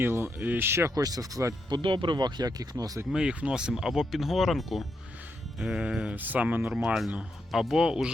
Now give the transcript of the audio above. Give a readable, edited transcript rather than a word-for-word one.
І ще хочеться сказати по добривах, як їх вносить. Ми їх вносимо або під горанку, саме нормально, або вже.